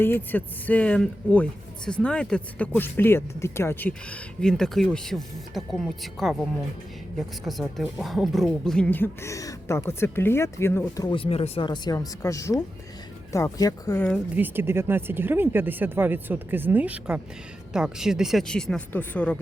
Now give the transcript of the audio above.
Здається, це. Ой, це, знаєте, це також плед дитячий. Він такий ось в такому цікавому, як сказати, обробленні. Так, оце плед, він от розміри зараз я вам скажу. Так, як 219 гривень, 52% знижка. Так, 66 на 140.